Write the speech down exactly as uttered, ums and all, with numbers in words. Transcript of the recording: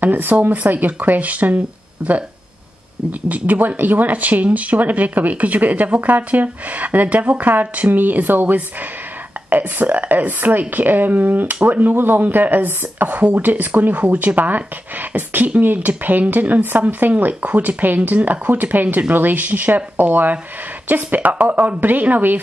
And it's almost like you're questioning that you want you want a change, you want to break away, because you've got the Devil card here, and the Devil card to me is always, it's it's like um, what no longer is hold it's going to hold you back. It's keeping you dependent on something, like codependent, a codependent relationship, or just or, or breaking away.